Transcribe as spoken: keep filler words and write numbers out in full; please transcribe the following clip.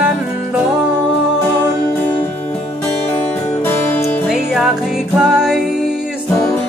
นร้อน ไม่อยากให้ใครสน